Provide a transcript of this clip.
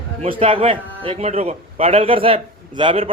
मुश्ताक भाई, एक मिनट रुको. पाडलकर साहेब, जाबीर.